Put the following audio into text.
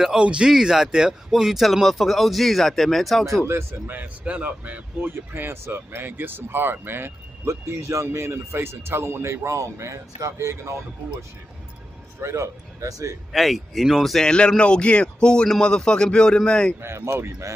The OGs out there. What would you tell the motherfucking OGs out there, man? Talk to them. Listen, man, stand up, man. Pull your pants up, man. Get some heart, man. Look these young men in the face and tell them when they wrong, man. Stop egging on the bullshit. Straight up. That's it. Hey, you know what I'm saying? Let them know again who in the motherfucking building, man. Man, Modi, man.